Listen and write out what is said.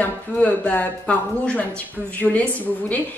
Un peu, pas rouge, mais un petit peu violet si vous voulez.